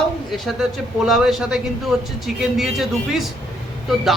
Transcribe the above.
এর সাথে হচ্ছে পোলাওয়ের সাথে কিন্তু হচ্ছে চিকেন দিয়েছে 2 পিস। তো।